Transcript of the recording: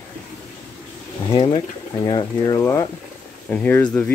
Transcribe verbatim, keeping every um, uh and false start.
A hammock, hang out here a lot. And here's the view.